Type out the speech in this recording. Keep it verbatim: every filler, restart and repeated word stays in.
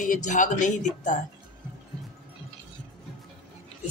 ये झाग नहीं दिखता है।